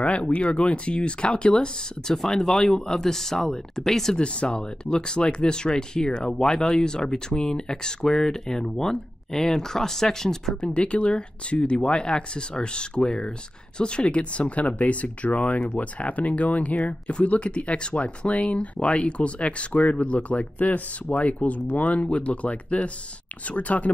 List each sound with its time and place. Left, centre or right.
0.4 s speech: left; by 4.2 s centre
4.2 s speech: left
10.6 s speech: left